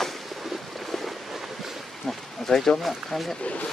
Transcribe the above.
មកអត់ស្អីចូលមកខាងទៀត។